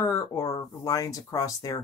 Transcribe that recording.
Or lines across their